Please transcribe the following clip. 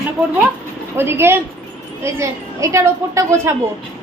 করবো ওদিকে, এই যে এটার ওপরটা গোছাবো।